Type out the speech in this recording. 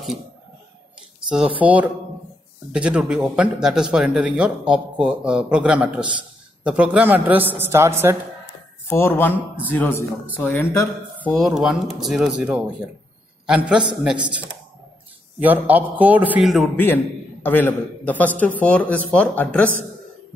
Key. So the 4 digit would be opened, that is for entering your program address. The program address starts at 4100. So enter 4100 over here and press next. Your opcode field would be available. The first 4 is for address.